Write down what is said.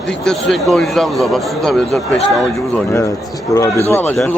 Ligde sürekli oyuncularımız var. Bak şurada bile 4-5 tane oyuncumuz oynuyor. Evet, Çukurova Birlik'te. Bizim amacımız